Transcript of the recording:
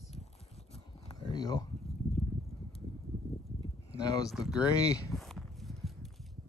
There you go. Now is the gray.